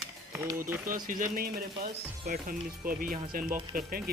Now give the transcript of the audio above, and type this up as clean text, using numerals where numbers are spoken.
तो दोस्तों सीज़र नहीं है मेरे पास, बट हम इसको अभी यहाँ से अनबॉक्स करते हैं।